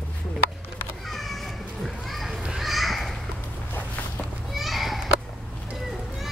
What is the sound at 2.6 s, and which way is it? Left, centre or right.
Children playing, centre.